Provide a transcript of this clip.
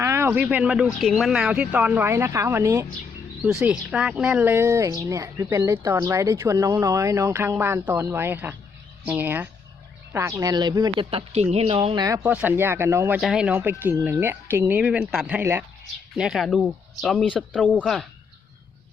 อ้าวพี่เพนมาดูกิ่งมะนาวที่ตอนไว้นะคะ วันนี้ ดูสิรากแน่นเลยเนี่ย พี่เพนได้ตอนไว้ได้ชวนน้องน้อย น้องข้างบ้านตอนไว้ค่ะ ยังไงคะ รากแน่นเลยพี่เพนจะตัดกิ่งให้น้องนะเพราะสัญญากับน้องว่าจะให้น้องไปกิ่งหนึ่งเนี่ยกิ่งนี้พี่เพนตัดให้แล้ว เนี่ยค่ะ ดูเรามีศัตรูค่ะ